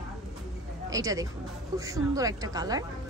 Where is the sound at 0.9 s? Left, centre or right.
Centre.